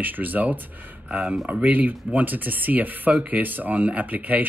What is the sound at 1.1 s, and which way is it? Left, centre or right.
Speech, centre.